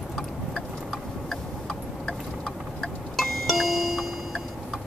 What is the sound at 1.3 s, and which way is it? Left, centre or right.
Tick-tock, centre.